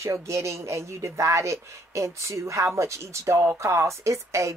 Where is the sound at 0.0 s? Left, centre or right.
Right.